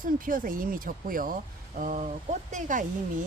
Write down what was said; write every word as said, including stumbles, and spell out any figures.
꽃은 피어서 이미 졌고요. 어, 꽃대가 이미.